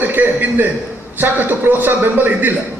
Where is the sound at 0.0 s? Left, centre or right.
Right.